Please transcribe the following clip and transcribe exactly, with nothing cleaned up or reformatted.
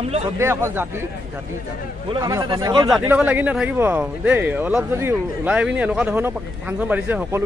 চবেই অকল জাতি জাতি জাতি। আমি অসমীয়া। অকল জাতিৰ লগত লাগি নাথাকিব আৰু দেই, অলপ যদি ওলাই পিনি এনেকুৱা ধৰণৰ ফাংচন পাতিছে সকলো।